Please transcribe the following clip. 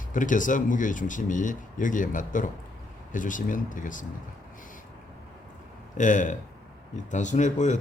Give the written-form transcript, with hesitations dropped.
그렇게 해서 무게의 중심이 여기에 맞도록 해주시면 되겠습니다. 예, 단순해 보여도.